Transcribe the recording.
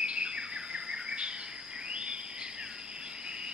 (no speech)